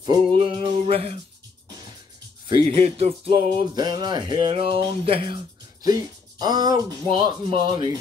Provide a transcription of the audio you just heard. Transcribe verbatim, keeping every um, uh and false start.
Fooling around. Feet hit the floor, then I head on down. See, I want money.